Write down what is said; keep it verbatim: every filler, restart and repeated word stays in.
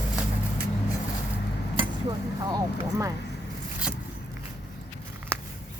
ช่วงที่เขาออกหัวใหม่